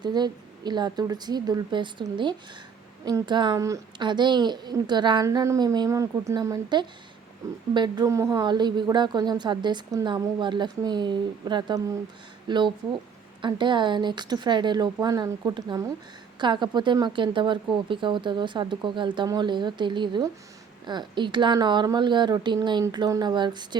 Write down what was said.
ఇలా తుడిచి దులిపేస్తుంది. ఇంకా అదే ఇంకా రాను రాను మేము ఏమనుకుంటున్నామంటే బెడ్రూమ్, హాల్ ఇవి కూడా కొంచెం సర్దేసుకుందాము వరలక్ష్మి వ్రతం లోపు, అంటే నెక్స్ట్ ఫ్రైడే లోపు అని అనుకుంటున్నాము. కాకపోతే మాకు ఎంతవరకు ఓపిక అవుతుందో, సర్దుకోగలుగుతామో లేదో తెలీదు. ఇట్లా నార్మల్గా రొటీన్గా ఇంట్లో ఉన్న వర్క్స్.